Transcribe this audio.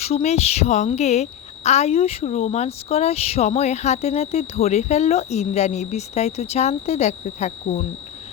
কুসুমের সঙ্গে আয়ুষ রোমান্স করার সময় হাতে নাতে ধরে ফেলল ইন্দ্রাণী। বিস্তারিত জানতে দেখতে থাকুন।